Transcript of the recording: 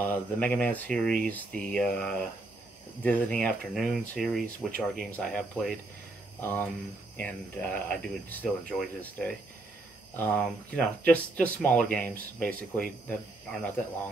The Mega Man series, the Disney Afternoon series, which are games I have played, and I do still enjoy to this day. You know, just smaller games, basically, that are not that long.